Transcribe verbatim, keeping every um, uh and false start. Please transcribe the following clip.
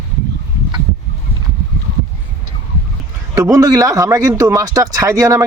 তো বন্ধুগিলা, আমরা কিন্তু মাছটা ছাই দিয়ে আমরা।